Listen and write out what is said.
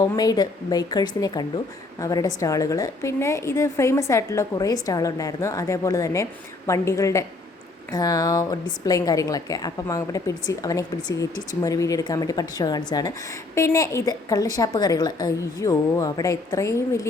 Home made ബേക്കേഴ്സിനെ കണ്ടു, അവരുടെ സ്റ്റാളുകൾ. പിന്നെ ഇത് ഫേമസ് ആയിട്ടുള്ള കുറേ സ്റ്റാളുണ്ടായിരുന്നു. അതേപോലെ തന്നെ വണ്ടികളുടെ ഡിസ്പ്ലേയും കാര്യങ്ങളൊക്കെ. അപ്പം അവനെ പിടിച്ച് കയറ്റി ചുമ്മാ ഒരു വീഡിയോ എടുക്കാൻ വേണ്ടി പട്ടിഷോ കാണിച്ചതാണ്. പിന്നെ ഇത് കള്ളുഷാപ്പ് കറികൾ. അയ്യോ, അവിടെ ഇത്രയും വലിയ